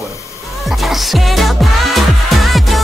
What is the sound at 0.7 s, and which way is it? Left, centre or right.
Music, centre.